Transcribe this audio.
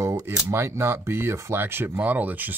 It might not be a flagship model that's just